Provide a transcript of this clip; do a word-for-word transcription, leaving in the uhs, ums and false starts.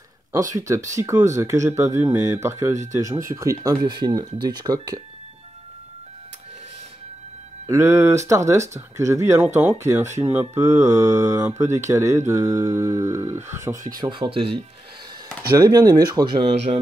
Ensuite, Psychose, que j'ai pas vu, mais par curiosité, je me suis pris un vieux film d'Hitchcock. Le Stardust, que j'ai vu il y a longtemps, qui est un film un peu, euh, un peu décalé de science-fiction fantasy. J'avais bien aimé, je crois que j'ai un, j'ai un